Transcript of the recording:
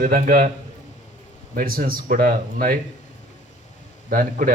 విధంగా మెడిసిన్స్ కూడా ఉన్నాయి. దానికి కూడా.